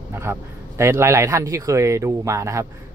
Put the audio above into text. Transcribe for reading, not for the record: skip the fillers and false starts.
นะครับ แต่หลาย ๆ ท่านที่เคยดูมานะครับ